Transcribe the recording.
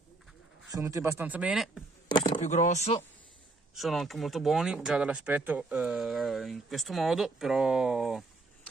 Sono tutti abbastanza bene, questo è il più grosso, sono anche molto buoni già dall'aspetto in questo modo, però.